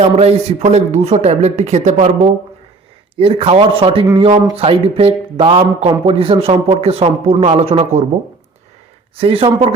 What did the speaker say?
আমরা এই সিফোলেক্স 200 ট্যাবলেটটি খেতে পারবো, এর খাওয়ার সঠিক নিয়ম, সাইড ইফেক্ট, দাম, কম্পোজিশন সম্পর্কে সম্পূর্ণ আলোচনা করব। সেই সম্পর্কে।